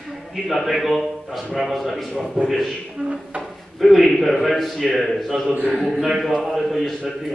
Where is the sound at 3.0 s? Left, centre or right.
Right.